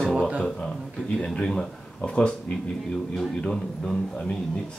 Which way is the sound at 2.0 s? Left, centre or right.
Left.